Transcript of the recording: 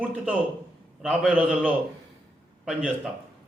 స్ఫూర్తితో రాబోయే రోజుల్లో పనిచేస్తాం.